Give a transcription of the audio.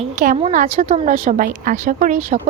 কেমন আছো তোমরা সবাই? আশা করি সকল।